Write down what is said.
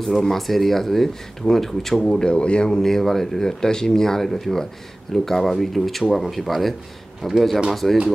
ဆိုတော့ muscle တွေကဆိုရင်တစ်ခုနဲ့တစ်ခုချုပ်ဖို့အတွက်အရန်ကိုနည်းပါတယ်အတွက်တက်ရှိများတဲ့အတွက်ဖြစ်ပါတယ်။အဲ့လိုကာပါပြီးလို့ချုပ်ရမှာဖြစ်ပါတယ်။နောက်ပြီးတော့ကြာမှာဆိုရင်သူ